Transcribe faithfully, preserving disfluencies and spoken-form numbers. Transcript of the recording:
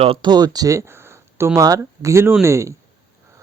অর্থ হচ্ছে তোমার ঘিলু নেই।